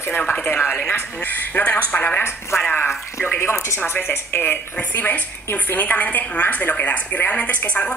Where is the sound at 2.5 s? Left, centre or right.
Left.